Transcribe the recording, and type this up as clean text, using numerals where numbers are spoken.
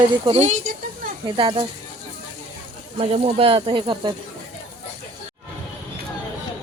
खरेदी करून हे दादा माझ्या मोबाईल आता हे करतायत.